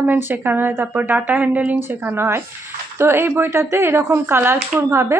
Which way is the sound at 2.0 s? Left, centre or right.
Right.